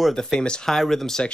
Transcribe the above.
Of the famous high rhythm section.